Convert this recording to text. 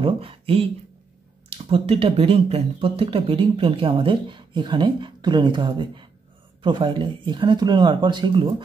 এই প্রত্যেকটা বেডিং প্লেনকে আমাদের এখানে তুলে নিতে হবে প্রোফাইলে। এখানে তুলে নেওয়ার পর সেগুলো।